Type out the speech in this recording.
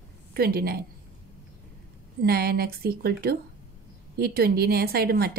29. 9x equal to ഈ 29 side മാറ്റാം.